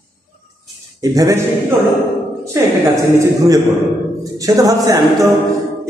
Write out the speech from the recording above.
এই ভেবে সে কি করলো? সে একটা গাছের নিচে ঘুমিয়ে পড়লো। সে তো ভাবছে আমি তো